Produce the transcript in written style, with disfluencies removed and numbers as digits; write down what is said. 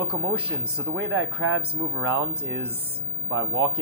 Locomotion. So the way that crabs move around is by walking.